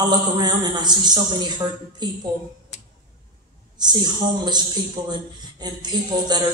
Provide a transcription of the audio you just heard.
I look around and I see so many hurting people, see homeless people and people that are